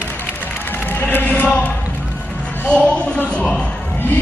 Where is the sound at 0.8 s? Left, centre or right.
Left.